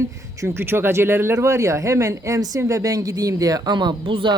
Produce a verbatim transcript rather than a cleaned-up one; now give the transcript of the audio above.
Çünkü çok aceleler var ya, hemen emsin ve ben gideyim diye. Ama buzağı